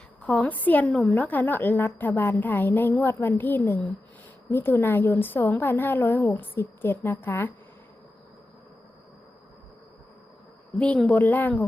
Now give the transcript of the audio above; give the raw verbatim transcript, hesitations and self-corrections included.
ของเซียนหนุ่มเนาะค่ะเนาะรัฐบาลไทยในงวดวันที่หนึ่ง มิถุนายน สองพันห้าร้อยหกสิบเจ็ด นะคะ วิ่งบนล่างของ